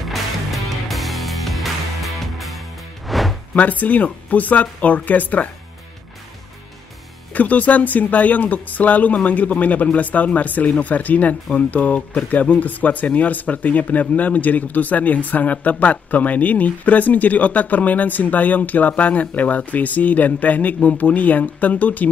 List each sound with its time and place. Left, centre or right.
0.1 s music: centre
3.5 s speech: left
7.3 s speech: left